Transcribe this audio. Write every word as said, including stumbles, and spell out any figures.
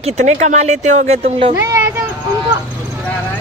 कितने कमा लेते होगे तुम लोग? नहीं, ऐसे उनको।